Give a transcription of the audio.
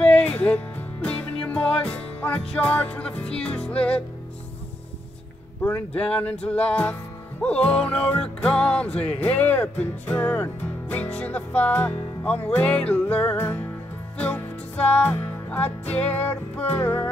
Faded, leaving you moist on a charge with a fuse lit, burning down into life. Oh no, here comes a hairpin turn, reaching the fire, I'm ready to learn. Filled with desire, I dare to burn.